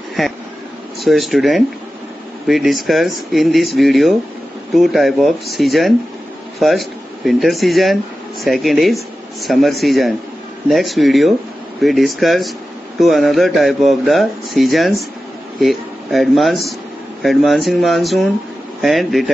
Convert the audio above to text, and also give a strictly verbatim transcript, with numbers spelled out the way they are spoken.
हैं। So student, we discuss in this video two type of season. First winter season, second is summer season. Next video we discuss two another type of the seasons, advance advancing monsoon and.